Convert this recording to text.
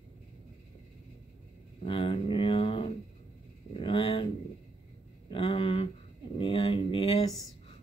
Yes.